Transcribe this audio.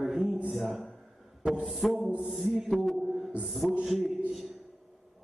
Українця по всьому світу звучить.